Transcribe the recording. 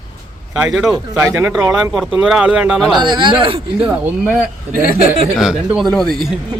സായിച്ചേട്ടോ, സായിച്ചേട്ടനെ ട്രോളാൻ പുറത്തുനിന്ന് ഒരാൾ വേണ്ടെന്നാ. ഇന്റേതാ 1 2 2 മുതൽ മതി.